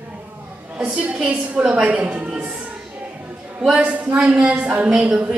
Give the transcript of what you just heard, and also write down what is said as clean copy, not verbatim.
A suitcase full of identities. Worst nightmares are made of.